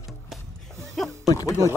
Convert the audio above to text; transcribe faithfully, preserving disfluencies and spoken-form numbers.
Keep it going.